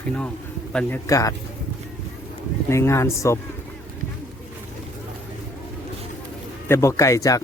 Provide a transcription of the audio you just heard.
พี่น้อง บรรยากาศในงานศพ แต่บ่ไกลจาก